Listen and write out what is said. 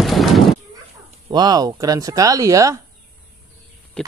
Wow, keren sekali ya.